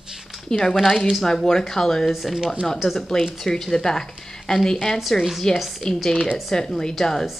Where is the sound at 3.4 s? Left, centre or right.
Centre.